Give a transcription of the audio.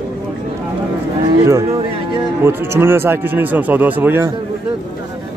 Yo'q. 33 million 800 ming so'm savdosi bo'lgan.